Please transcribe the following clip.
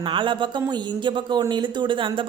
நாலா பக்கமும் இங்கே பக்கம் ஒன்று இழுத்து விடுது, அந்த.